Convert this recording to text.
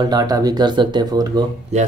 Data भी कर सकते हैं फ़ोन को।